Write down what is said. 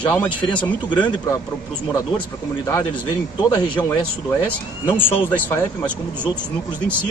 Já há uma diferença muito grande para os moradores, para a comunidade, eles verem toda a região oeste e sudoeste, não só os da SFAEP, mas como dos outros núcleos de ensino.